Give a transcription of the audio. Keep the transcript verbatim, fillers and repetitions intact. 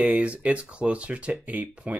Days, it's closer to eight point